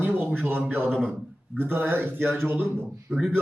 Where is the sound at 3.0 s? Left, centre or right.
Centre.